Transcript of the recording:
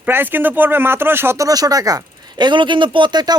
Price কিন্তু পড়বে মাত্র 1700 টাকা। এগুলো কিন্তু প্রত্যেকটা।